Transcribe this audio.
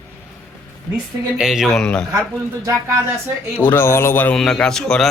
নিচ থেকে এই যে ওড়না। ঘাড় পর্যন্ত যা কাজ আছে এই পুরো অল ওভার ওড়না কাজ করা।